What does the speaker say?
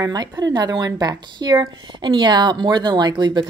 I might put another one back here. And yeah, more than likely the